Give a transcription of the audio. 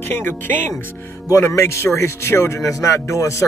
King of Kings going to make sure his children is not doing certain